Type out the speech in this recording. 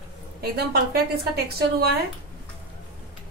एकदम परफेक्ट इसका टेक्सचर हुआ है।